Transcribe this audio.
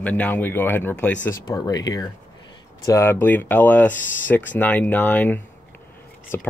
And now I'm going to go ahead and replace this part right here. It's, I believe LS699. It's the